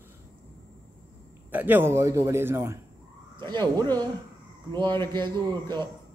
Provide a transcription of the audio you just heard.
Tak jauh kau itu balik sana bang? Tak jauh dah. Keluar dekat tu, dekat.